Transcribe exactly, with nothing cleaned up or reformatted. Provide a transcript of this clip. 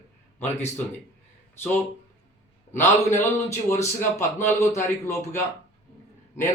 మనకిస్తుంది. So నాలుగు నెలల నుంచి వరుసగా పద్నాలుగో తారీఖు లోపుగా నేను.